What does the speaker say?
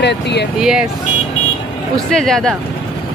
रहती है। यस, उससे ज़्यादा।